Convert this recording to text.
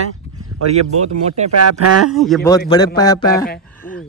और ये बहुत मोटे पैप हैं, ये बहुत बड़े पैप हैं।